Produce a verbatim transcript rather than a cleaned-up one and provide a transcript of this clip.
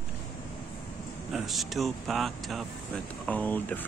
Uh, still packed up with all different.